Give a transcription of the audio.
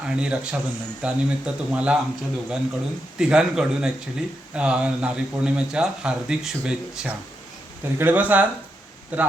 आणि रक्षाबंधन, त्यानिमित्त तुम्हाला आमच्या दोघांकडून, तिघांकडून ॲक्च्युली नारळी पौर्णिमेच्या हार्दिक शुभेच्छा. तर इकडे बसा. तर.